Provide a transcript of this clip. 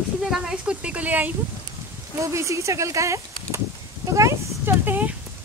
इसकी जगह मैं इस कुत्ते को ले आई हूँ, वो भी इसी की शक्ल का है। तो गाइस चलते हैं।